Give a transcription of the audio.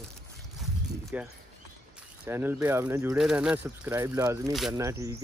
ठीक है, चैनल पे आपने जुड़े रहना, सब्सक्राइब लाजमी करना है, ठीक है।